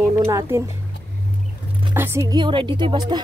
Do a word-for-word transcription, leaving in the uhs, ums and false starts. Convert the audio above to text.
Ulo natin. Ah, sige, uray dito basta.